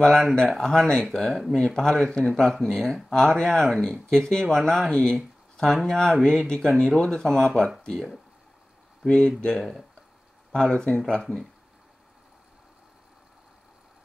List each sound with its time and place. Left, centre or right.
0.2 s speech: centre
0.6 s speech: centre
5.1 s a sound: centre
5.9 s speech: centre
9.0 s speech: centre
9.5 s speech: centre